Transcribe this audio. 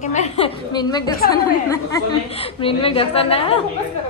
মৃন্ময়ক দেখছা না? মৃন্ময়ক দেখছা না?